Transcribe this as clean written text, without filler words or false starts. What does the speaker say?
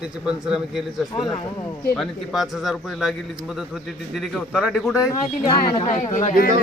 त्याचे पंचनामे केलेच असतील ना आता. आणि ती 5,000 रुपये लागेलीच मदत होती, ती दिली का? तलाठी कुठे आहे?